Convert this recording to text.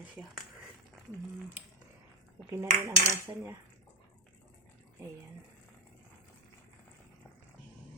Siya. Okay na rin ang lasa niya. Ayan.